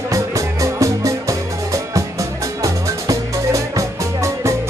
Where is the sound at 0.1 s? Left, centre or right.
Right.